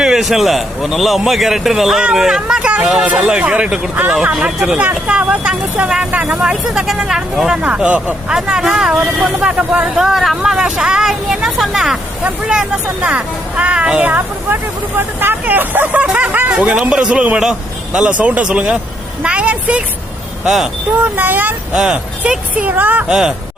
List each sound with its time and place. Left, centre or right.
0.0 s a man's voice: centre; by 6.3 s right
6.3 s a man's voice: centre
7.6 s a man's voice: centre
8.4 s a man's voice: centre
20.4 s speech: centre
21.0 s speech: right
21.8 s speech: centre
23.0 s a man's voice: centre